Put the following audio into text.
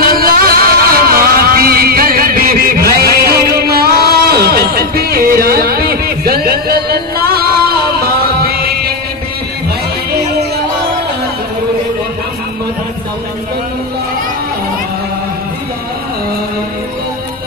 अल्लाह मा फी कल्बी गैरुल्लाह, हस्बी रब्बी जल्लल्लाह मा फी कल्बी गैरुल्लाह, नूर मुहम्मद सल्लल्लाहु।